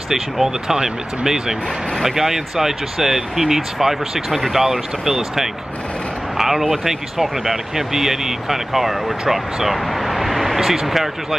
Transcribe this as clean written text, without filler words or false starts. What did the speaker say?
Station all the time. It's amazing. A guy inside just said he needs $500 or $600 to fill his tank. I don't know what tank he's talking about. It can't be any kind of car or truck. So you see some characters like